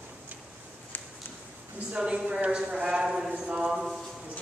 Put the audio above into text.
We still need prayers for Adam and his mom. His